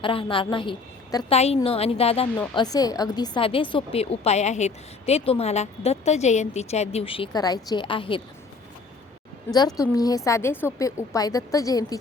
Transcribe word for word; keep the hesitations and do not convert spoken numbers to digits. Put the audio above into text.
राहणार नाही. तर ताईंनो आणि दादांनो, असे अगदी साधे सोपे उपाय आहेत, ते तुम्हाला दत्त जयंतीच्या दिवशी करायचे आहेत. जर तुम्ही हे साधे सोपे उपाय दत्त जयंती.